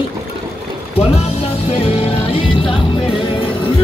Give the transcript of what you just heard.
笑ったって泣いたって。